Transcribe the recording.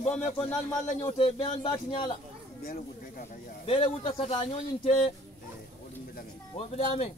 Bome ko nal malla ñote be an bati ñala. Bele wuta kata ñoñinte. Wo bidame.